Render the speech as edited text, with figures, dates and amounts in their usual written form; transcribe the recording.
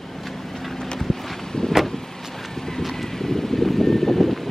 (no speech)